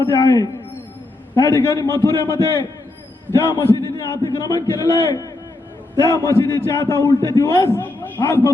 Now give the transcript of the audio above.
आहे. त्या ठिकाणी मथुरेमध्ये ज्या मशिदीने अतिक्रमण केलेलं आहे, त्या मशिदीचे आता उलटे दिवस आज.